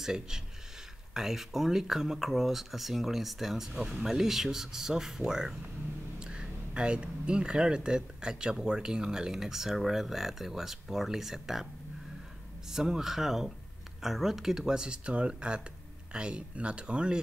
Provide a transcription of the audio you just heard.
Usage, I've only come across a single instance of malicious software. I'd inherited a job working on a Linux server that was poorly set up. Somehow, a rootkit was installed and I not only